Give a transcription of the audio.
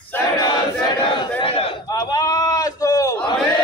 आवाज दो.